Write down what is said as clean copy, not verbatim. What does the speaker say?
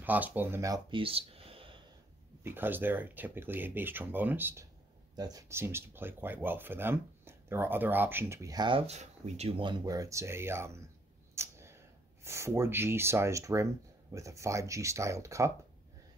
Possible in the mouthpiece because they're typically a bass trombonist. That seems to play quite well for them. There are other options we have. We do one where it's a 4G sized rim with a 5G styled cup.